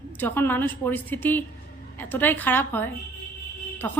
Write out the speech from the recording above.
যখন মানুষ পরিস্থিতি এতটাই খারাপ হয় তখন।